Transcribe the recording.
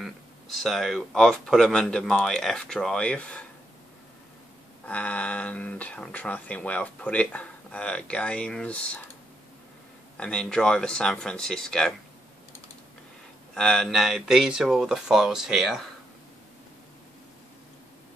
So I've put them under my F drive, and I'm trying to think where I've put it. Games, and then Driver San Francisco. Now these are all the files here.